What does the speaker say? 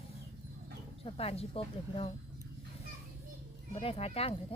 สะปานชิปบเลยพี่น้อง บ่ได้ค่าจ้างแท้